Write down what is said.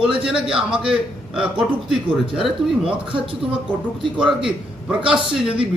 বলেছে নাকি আমাকে কটূক্তি করেছে। আরে তুমি মদ খাচ্ছ, তোমার কটূক্তি করার কি? প্রকাশ্যে যদি।